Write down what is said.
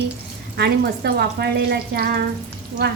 आणि मस्त वाफाळलेला चहा. वा.